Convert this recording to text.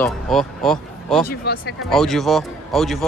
Ó, ó, ó, ó. O de vó seca Ó o de vó, ó o de vó.